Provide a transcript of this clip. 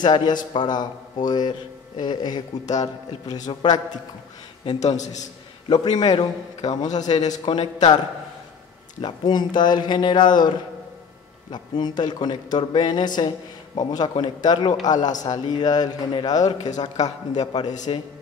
Necesarias para poder ejecutar el proceso práctico. Entonces, lo primero que vamos a hacer es conectar la punta del generador, la punta del conector BNC, vamos a conectarlo a la salida del generador, que es acá donde aparece.